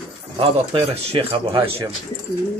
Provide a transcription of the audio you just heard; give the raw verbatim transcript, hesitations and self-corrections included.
هذا طير الشيخ أبو هاشم.